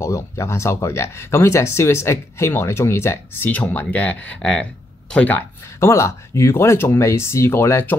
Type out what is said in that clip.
保用，有翻收據嘅。咁呢隻 Series X，希望你中意隻史松文嘅推介。咁啊嗱，如果你仲未試過咧中。